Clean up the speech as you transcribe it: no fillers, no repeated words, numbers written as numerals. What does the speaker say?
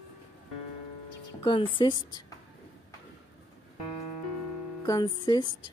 Consist. Consist.